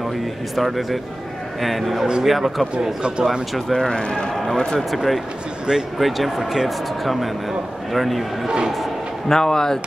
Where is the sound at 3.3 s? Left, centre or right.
Centre.